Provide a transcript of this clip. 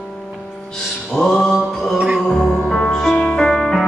Small boats.